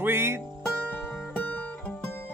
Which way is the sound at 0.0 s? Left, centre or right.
Right.